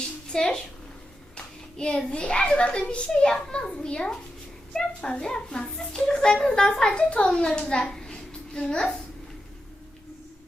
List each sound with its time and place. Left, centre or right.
0.3 s a child's voice: centre
2.0 s a child's voice: centre
3.2 s a child's voice: centre
7.7 s hands: centre